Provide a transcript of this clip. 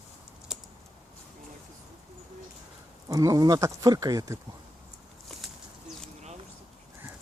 Вона якісь звуки видає. Вона так фиркає, типу. Ти їй не нравишся?